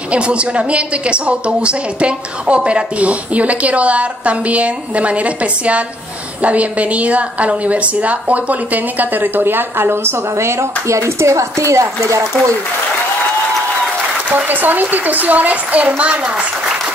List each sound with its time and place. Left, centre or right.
0.1 s a woman's voice: right
10.3 s speech: right
14.3 s a woman's voice: right